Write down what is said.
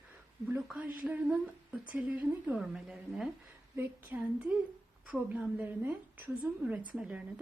Blokajlarının ötelerini görmelerine ve kendi problemlerine çözüm üretmelerine de.